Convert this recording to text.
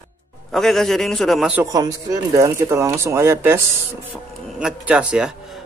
Oke guys, jadi ini sudah masuk home screen dan kita langsung aja tes ngecas ya.